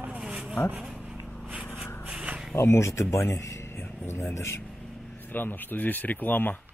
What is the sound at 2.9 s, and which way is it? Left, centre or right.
Speech, left.